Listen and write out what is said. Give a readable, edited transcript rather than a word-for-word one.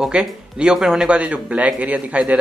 okay, reopen होने के बाद ये जो ब्लैक एरिया दिखाई दे रहा